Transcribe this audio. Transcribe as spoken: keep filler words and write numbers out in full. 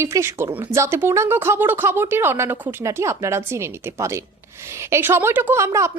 Refresh করুন, যাতে পূর্ণাঙ্গ খবর ও খবরটির অন্যান্য খুঁটিনাটি আপনারা জেনে নিতে পারেন। এই সময়টুকু আমরা।